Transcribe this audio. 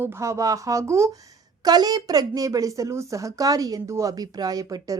ಮನೋಭಾವ ಹಾಗೂ ಕಲೆ ಪ್ರಜ್ಞೆ ಬೆಳೆಸಲು ಸಹಕಾರಿ ಎಂದು ಅಭಿಪ್ರಾಯಪಟ್ಟರು.